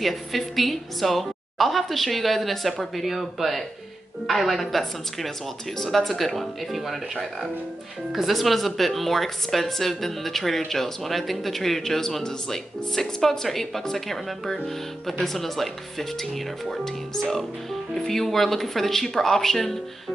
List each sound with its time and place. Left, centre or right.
0.0 s speech: centre